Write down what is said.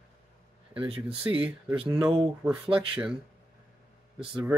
And as you can see, there's no reflection. This is a very